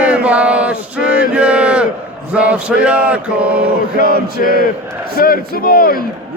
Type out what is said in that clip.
Wygrywasz czy nie, zawsze ja kocham cię w sercu moim.